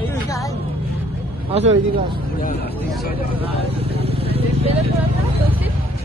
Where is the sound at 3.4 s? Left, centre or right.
Centre.